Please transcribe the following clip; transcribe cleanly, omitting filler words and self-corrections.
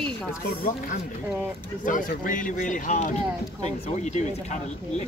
It's called rock candy. So it's a really, really hard thing. So what you do is you kind of lick.